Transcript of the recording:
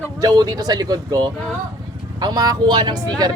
Jawo dito sa likod ko. Ang makakuha ng sticker.